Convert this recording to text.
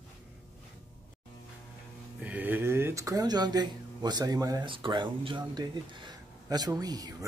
It's Groundhog Day. What's that, you might ask? Groundhog Day? That's where we